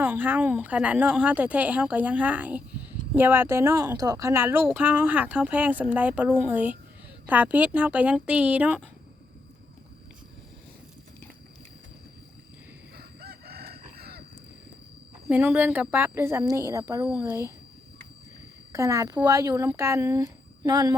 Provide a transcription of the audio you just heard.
องเฮาขนาดน้องเฮาแท้ๆเฮาก็ยังหาย อย่าว่าแต่น้องเถอะขนาดลูกเฮาเฮาหักเฮาแพงสำใดปะลุงเอ้ย ถ้าพิษเฮาก็ยังตีเนาะ แม่น้องเดือนกับปั๊บด้วยสำนี่ละปะลุงเอ้ย ขนาดผัวอยู่นำกันนอน